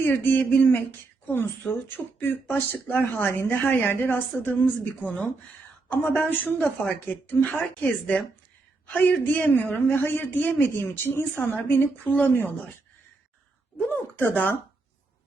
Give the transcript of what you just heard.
Hayır diyebilmek konusu çok büyük başlıklar halinde her yerde rastladığımız bir konu. Ama ben şunu da fark ettim. Herkes de hayır diyemiyorum ve hayır diyemediğim için insanlar beni kullanıyorlar. Bu noktada